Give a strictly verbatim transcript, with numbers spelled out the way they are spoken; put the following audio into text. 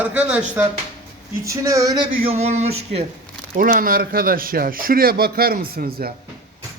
Arkadaşlar, içine öyle bir yumulmuş ki. Ulan arkadaş ya, şuraya bakar mısınız ya?